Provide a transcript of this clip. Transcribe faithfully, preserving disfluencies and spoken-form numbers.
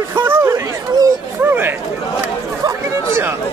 Through it. He's walked through it. Fucking idiot.